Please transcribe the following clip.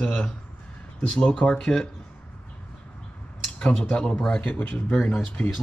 This Lokar kit comes with that little bracket, which is a very nice piece.